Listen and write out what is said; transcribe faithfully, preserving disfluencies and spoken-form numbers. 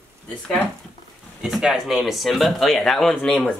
This guy? This guy's name is Simba. Oh yeah, that one's name was